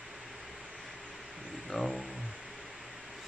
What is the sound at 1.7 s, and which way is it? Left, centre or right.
Vehicle, centre.